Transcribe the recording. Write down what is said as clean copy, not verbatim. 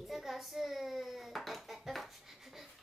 这个是。